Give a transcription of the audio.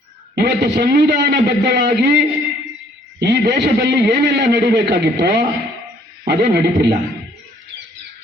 ಇವತ್ತು ಸಂವಿಧಾನಬದ್ಧವಾಗಿ ಈ ದೇಶದಲ್ಲಿ ಏನೆಲ್ಲ ನಡಿಬೇಕಾಗಿತ್ತೋ ಅದು ನಡೀತಿಲ್ಲ.